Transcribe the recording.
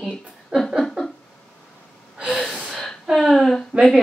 Maybe.